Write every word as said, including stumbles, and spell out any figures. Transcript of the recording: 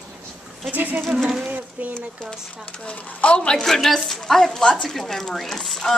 What's your favorite memory of being a Girl Scout growing up? Oh my goodness, I have lots of good memories. Um,